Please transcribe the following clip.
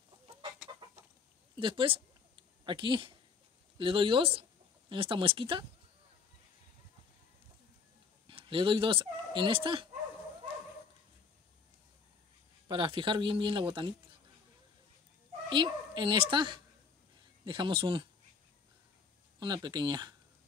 Después aquí le doy dos en esta muesquita, le doy dos en esta para fijar bien bien la botanita, y en esta dejamos una pequeña.